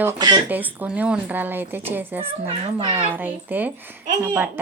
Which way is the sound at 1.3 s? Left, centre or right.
Right.